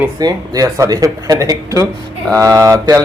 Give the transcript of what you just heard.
নিছি, সরি, প্যানে একটু তেল।